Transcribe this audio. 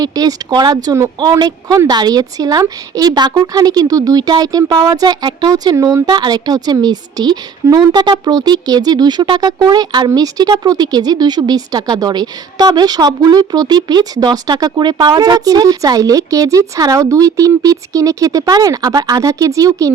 Test করার জন্য অনেকক্ষণ দাঁড়িয়েছিলাম। এই বাকরখানি কিন্তু দুইটা আইটেম পাওয়া যায়, একটা হচ্ছে নোনতা আর একটা হচ্ছে মিষ্টি। নোনতাটা প্রতি কেজি 200 টাকা করে আর মিষ্টিটা প্রতি কেজি 220 টাকা দরে। তবে সবগুলোই প্রতি পিস 10 টাকা করে পাওয়া যাচ্ছে। কিন্তু চাইলে কেজি ছাড়াও 2-3 পিস কিনে খেতে পারেন, আবার আধা কেজিও কিনে।